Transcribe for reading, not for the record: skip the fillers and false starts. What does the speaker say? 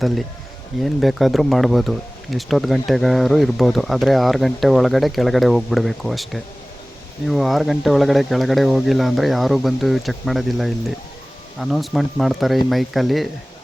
ಅಲ್ಲಿ ಏನು ಬೇಕಾದರೂ ಮಾಡ್ಬೋದು, ಎಷ್ಟೊತ್ತು ಗಂಟೆಗಾದ್ರು ಇರ್ಬೋದು. ಆದರೆ 6 ಗಂಟೆ ಒಳಗಡೆ ಕೆಳಗಡೆ ಹೋಗ್ಬಿಡ್ಬೇಕು ಅಷ್ಟೇ. ನೀವು 6 ಗಂಟೆ ಒಳಗಡೆ ಕೆಳಗಡೆ ಹೋಗಿಲ್ಲ ಅಂದರೆ ಯಾರೂ ಬಂದು ಚೆಕ್ ಮಾಡೋದಿಲ್ಲ ಇಲ್ಲಿ. ಅನೌನ್ಸ್ಮೆಂಟ್ ಮಾಡ್ತಾರೆ ಈ ಮೈಕಲ್ಲಿ.